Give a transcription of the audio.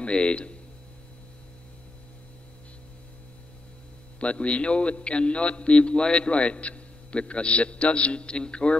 Made. But we know it cannot be quite right, because it doesn't incorporate.